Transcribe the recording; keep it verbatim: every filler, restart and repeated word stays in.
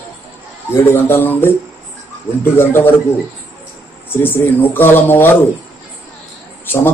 ఏడు గంటల నుండి ఒంటి గంట వరకు శ్రీ శ్రీ నూకాలమ్మవారు.